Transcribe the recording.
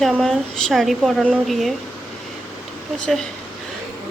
আমার শাড়ি পরানোর ইয়ে, ঠিক আছে।